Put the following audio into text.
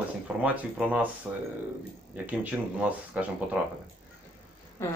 Інформацію про нас, яким чином до нас, скажімо, потрапили.